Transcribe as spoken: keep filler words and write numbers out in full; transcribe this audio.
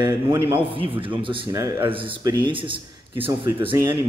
No animal vivo, digamos assim, né? As experiências que são feitas em animais.